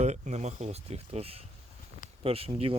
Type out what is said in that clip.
Нема холостих, тож першим ділом.